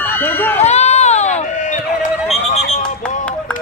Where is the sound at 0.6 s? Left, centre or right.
Left.